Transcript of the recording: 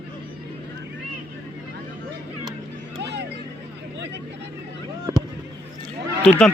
দুর্দান্ত।